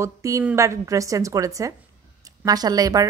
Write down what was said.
তিনবার dress change করেছে মাশাআল্লাহ। এবার।